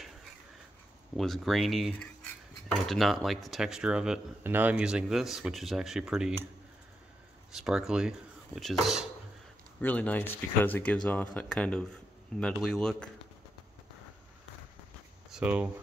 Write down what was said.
was grainy, and I did not like the texture of it. And now I'm using this, which is actually pretty sparkly, which is really nice because it gives off that kind of metally look. So